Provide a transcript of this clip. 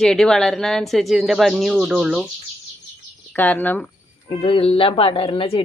ചെടി വളരുന്നതനുസരിച്ച് ഇതിന്റെ ഭംഗി കൂടുള്ളൂ. കാരണം ഇത് എല്ലാം പടരുന്ന ചെടി.